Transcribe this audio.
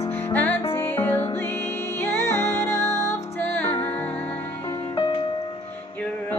Until the end of time. You're